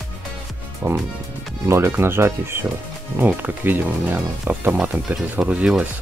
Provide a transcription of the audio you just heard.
Вам нолик нажать и все. Ну вот, как видим, у меня оно автоматом перезагрузилось.